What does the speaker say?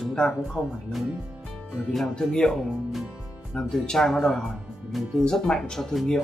Chúng ta cũng không phải lớn, bởi vì làm thương hiệu, làm thời trang nó đòi hỏi phải đầu tư rất mạnh cho thương hiệu.